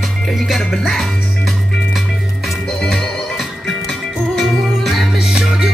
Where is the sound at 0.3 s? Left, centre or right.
Centre.